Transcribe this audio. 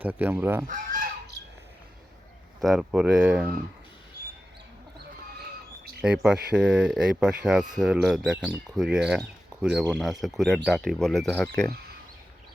থাকি আমরা। তারপরে এই পাশে আছে হলো দেখেন খুরিয়া, খুরিয়া বোনা আছে, খুরিয়ার ডাটি বলে যাহাকে।